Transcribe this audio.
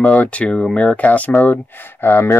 Mode to Miracast mode.